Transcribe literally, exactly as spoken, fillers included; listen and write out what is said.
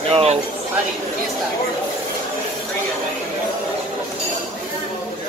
No.